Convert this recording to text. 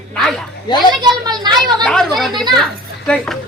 நாயா? வெள்ளைக்கிழமை நாய் யார் உக்காந்துருந்தா? உக்காந்துக்கிட்டு? டேய்.